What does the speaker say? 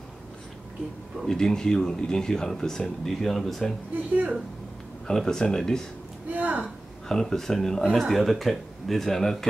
It didn't heal. It didn't heal 100%. Did it heal 100%? It healed. 100% like this? Yeah. 100%, you know, unless the other cat, there's another cat.